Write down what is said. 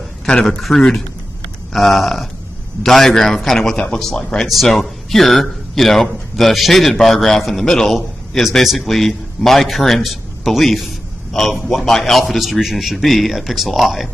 kind of a crude diagram of kind of what that looks like, right? So here, you know, the shaded bar graph in the middle is basically my current belief of what my alpha distribution should be at pixel I.